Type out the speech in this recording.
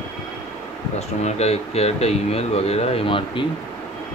Customer का care का email वगैरह, MRP।